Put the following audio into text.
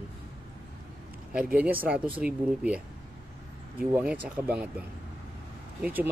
Harganya Rp100.000. Giwangnya cakep banget bang. Ini cuma